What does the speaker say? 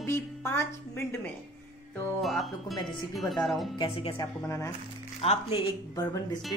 भी 5 मिनट में। तो आप लोग को मैं रेसिपी बता रहा हूँ कैसे कैसे आपको बनाना है। आप ले एक बर्बन बिस्किट।